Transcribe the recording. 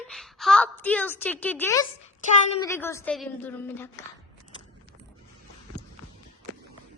Hot Wheels çekeceğiz. Kendimi de göstereyim, durun bir dakika.